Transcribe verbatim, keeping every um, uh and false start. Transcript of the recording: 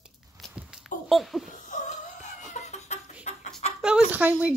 Oh. That was highly.